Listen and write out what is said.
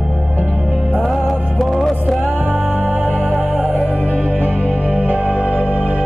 А в кого страх?